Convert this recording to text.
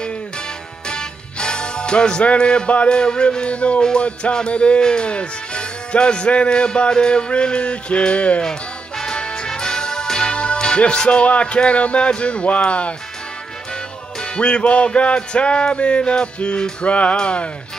Does anybody really know what time it is? Does anybody really care? If so, I can't imagine why. We've all got time enough to cry.